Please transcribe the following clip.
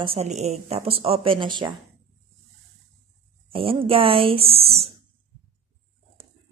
Sa lieg. Tapos open na siya. Ayan guys.